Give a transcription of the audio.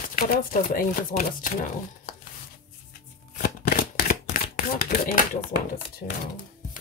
What else does the angels want us to know? What do the angels want us to know?